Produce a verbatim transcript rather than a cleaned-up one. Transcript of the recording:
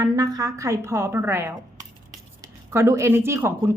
นะคะ ใครพร้อมแล้ว ขอดู energy ของคุณ